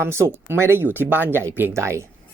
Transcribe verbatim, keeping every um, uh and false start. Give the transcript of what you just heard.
ความสุขไม่ได้อยู่ที่บ้านใหญ่เพียงใด